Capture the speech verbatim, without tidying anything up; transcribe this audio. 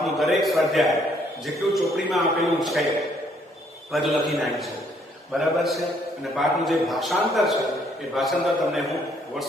દરેક સ્વાધ્યાય જેટલું ચોપડીમાં આપેલું છે બધું લખી નાખજો, બરાબર છે? અને પાઠનું જે ભાષાંતર છે એ ભાષાંતર તમને હું.